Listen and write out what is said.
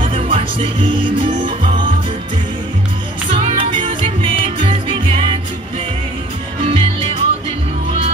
Watch the imu of the day. Soon the music makers began to play. Mele o te nua.